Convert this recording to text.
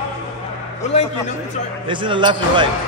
We're lanky enough. It's all right. It's in the left and right.